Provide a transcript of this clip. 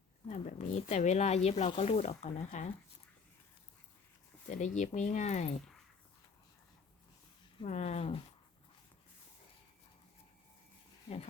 แบบนี้แต่เวลาเย็บเราก็รูดออกก่อนนะคะ จะได้เย็บง่ายๆ วาง เนี่ย